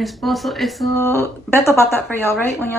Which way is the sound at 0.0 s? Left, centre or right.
Centre.